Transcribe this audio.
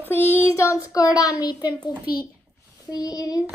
Please don't squirt on me, Pimple Pete. Please.